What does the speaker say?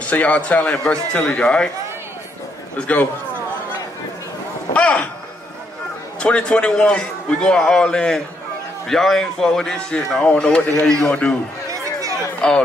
Show y'all talent and versatility, all right? Let's go. 2021, we going all in. If y'all ain't fuck with this shit, I don't know what the hell you gonna do. Oh.